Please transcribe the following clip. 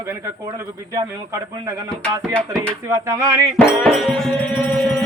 కనుక కోడలకు బిడ్డ మేము కడుపు నిండా కాశీయాత్ర చేసి వస్తామా అని.